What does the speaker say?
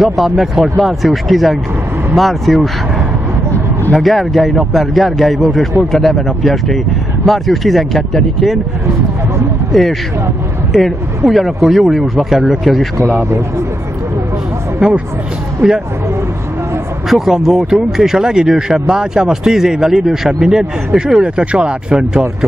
Az apám meghalt március, na Gergely nap, mert Gergely volt, és pont a neve napja esté, március 12-én, és én ugyanakkor júliusban kerülök ki az iskolából. Na most, ugye sokan voltunk, és a legidősebb bátyám, az 10 évvel idősebb, mint én, és ő lett a családfenntartó.